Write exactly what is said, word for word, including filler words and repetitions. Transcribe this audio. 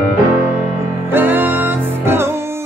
Let's go.